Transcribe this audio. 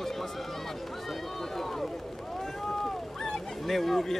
Ne uvjet.